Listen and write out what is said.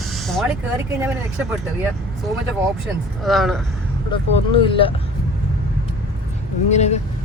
മോളിൽ കയറി കഴിഞ്ഞാൽ പിന്നെ രക്ഷപ്പെട്ടു. We have so much of options. അതാണ്, ഇവിടെ ഇപ്പോൾ ഒന്നുമില്ല. ഇങ്ങനെയൊക്കെ.